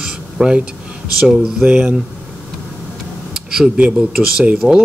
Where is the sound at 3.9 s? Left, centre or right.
Centre.